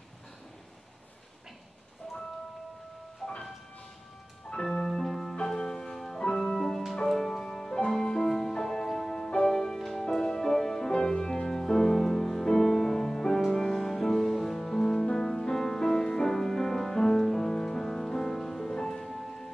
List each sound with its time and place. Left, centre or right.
3.2 s music: centre
4.6 s music: centre
9.8 s music: centre
10.0 s music: centre